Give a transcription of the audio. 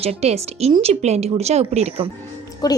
Taste இஞ்சி பிளேண்டி குடிச்சா எப்படி இருக்கும்? குடி.